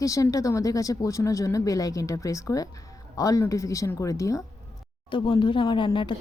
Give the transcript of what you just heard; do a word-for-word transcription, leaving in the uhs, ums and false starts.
নোটিফিকেশানটা তোমাদের কাছে পৌঁছানোর জন্য বেল আইকনটা প্রেস করে অল নোটিফিকেশান করে দিও। তো বন্ধুরা, আমার রান্নাটা।